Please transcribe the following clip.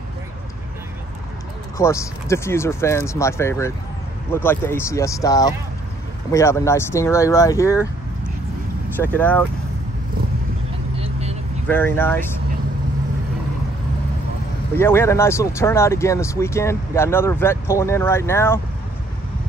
Of course, diffuser fins, my favorite. Look like the ACS style. And we have a nice Stingray right here. Check it out. Very nice. But yeah, we had a nice little turnout again this weekend. We got another vet pulling in right now.